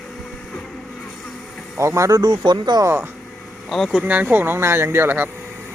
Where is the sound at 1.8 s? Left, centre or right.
Right.